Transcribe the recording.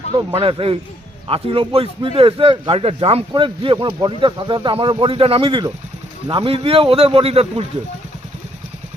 তো মানে সেই 80-90 স্পিডে এসে গাড়িটা জাম্প করে গিয়ে ওখানে বডিটার সাথে সাথে আমাদের বডিটা নামিয়ে দিল, নামিয়ে দিয়ে ওদের বডিটা তুলছে।